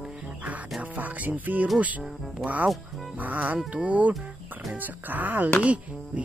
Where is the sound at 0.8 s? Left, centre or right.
Right.